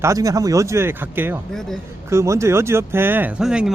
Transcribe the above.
나중에 한번 여주에 갈게요. 네네. 그 먼저 여주 옆에 선생님.